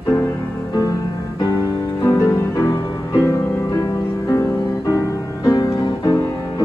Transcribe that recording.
(no speech)